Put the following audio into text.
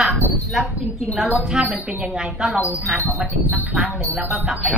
แล้วจริง ๆ แล้วรสชาติมันเป็นยังไงก็ลองทานของป้าติ๋มสักครั้งหนึ่งแล้วก็กลับไป